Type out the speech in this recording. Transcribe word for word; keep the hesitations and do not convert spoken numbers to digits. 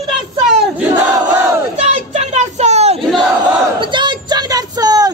जिंदाबाद।